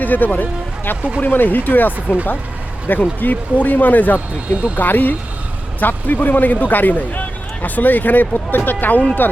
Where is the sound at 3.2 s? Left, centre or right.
Left.